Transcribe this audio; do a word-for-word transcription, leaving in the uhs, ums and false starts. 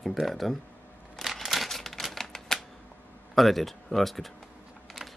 Better done. Oh, they did. Oh, that's good.